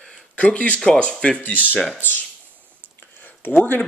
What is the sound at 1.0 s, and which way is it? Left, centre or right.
Speech, left.